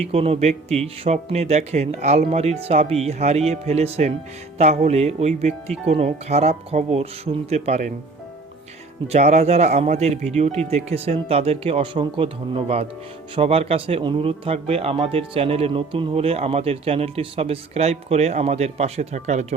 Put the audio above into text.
কোনো ব্যক্তি স্বপ্নে দেখেন আলমারির চাবি হারিয়ে ফেলেছেন, তাহলে ওই ব্যক্তি কোনো খারাপ খবর শুনতে পারেন। যারা যারা আমাদের ভিডিওটি দেখেছেন তাদেরকে অসংখ্য ধন্যবাদ। সবার কাছে অনুরোধ থাকবে, আমাদের চ্যানেলে নতুন হলে আমাদের চ্যানেলটি সাবস্ক্রাইব করে আমাদের পাশে থাকার জন্য।